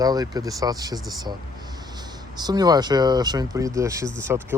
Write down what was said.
Дали 50-60. Сумніваюся, що він проїде 60